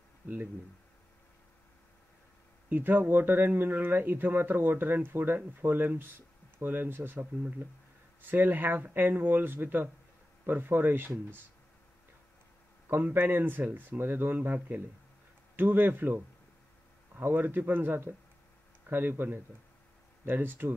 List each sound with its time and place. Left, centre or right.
2.7 s speech: right
12.9 s speech: right
17.2 s speech: right